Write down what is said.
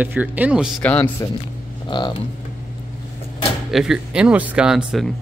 If you're in Wisconsin,